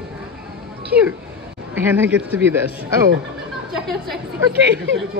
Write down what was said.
Cute. Hannah gets to be this. Oh. Okay.